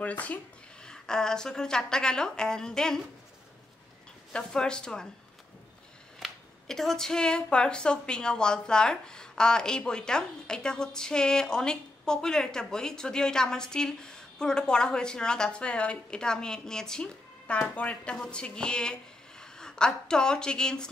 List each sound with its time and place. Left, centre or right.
0.0 s speech: centre
4.3 s speech: centre
6.1 s speech: centre